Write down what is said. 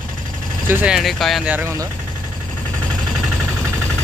చూసేయండి కాయ ఎంత ఎర్రగా ఉందో.